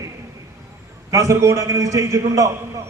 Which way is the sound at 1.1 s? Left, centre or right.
Right.